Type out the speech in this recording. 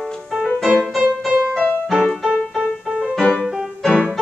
(no speech)